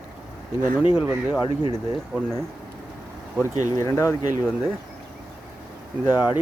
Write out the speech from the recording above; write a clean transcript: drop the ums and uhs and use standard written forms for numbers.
இந்த நுனிகள் வந்து அழுகிடுது. ஒன்று ஒரு கேள்வி. ரெண்டாவது கேள்வி வந்து இந்த அடி.